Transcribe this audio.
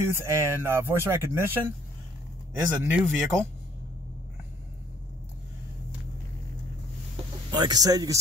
And voice recognition. Is a new vehicle. Like I said, you can